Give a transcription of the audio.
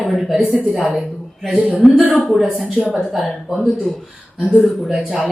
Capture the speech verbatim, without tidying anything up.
అటువంటి పరిస్థితి రాలేదు. ప్రజలందరూ కూడా సంక్షేమ పథకాలను పొందుతూ అందరూ కూడా చాలా.